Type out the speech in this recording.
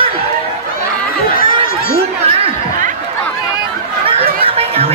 Bukan. Bukan. Lalu ngapain?